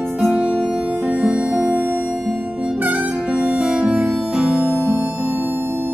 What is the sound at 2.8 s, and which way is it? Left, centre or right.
Harmonica, right.